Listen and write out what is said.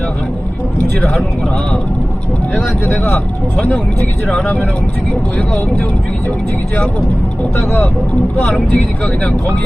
그냥 유지를 하는구나. 얘가 이제 내가 전혀 움직이지를 않으면 움직이고 얘가 언제 움직이지 움직이지 하고 있다가 또 안 움직이니까 그냥 거기.